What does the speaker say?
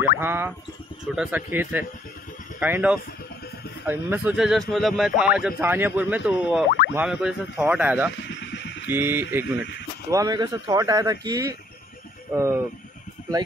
यहाँ छोटा सा खेत है, काइंड ऑफ। मैं सोचा जस्ट मतलब मैं था जब जहानियापुर में, तो वहाँ मेरे को ऐसा थॉट आया था कि एक मिनट, तो वहाँ मेरे को ऐसा थॉट आया था कि लाइक।